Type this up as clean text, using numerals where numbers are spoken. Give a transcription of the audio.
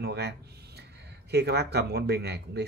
Khi các bác cầm con bình này cũng đi.